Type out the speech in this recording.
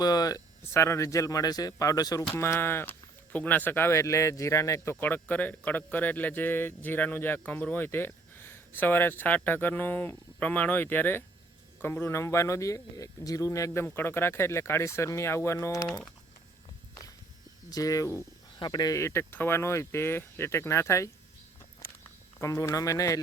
સારા result મળે છે. Powder સ્વરૂપમાં ફૂગનાશક આવે એટલે જીરાને એક તો કડક કરે, કડક કરે એટલે જે જીરાનું જે આ કમરું હોય તે સવારે 7 ઠાકરનું પ્રમાણ હોય ત્યારે કમરું નમવા ન દે, જીરુંને એકદમ કડક રાખે એટલે કાળી શરમી આવવાનો જે આપણે એટેક થવાનો હોય તે એટેક ના થાય, કમરું નમે નહીં.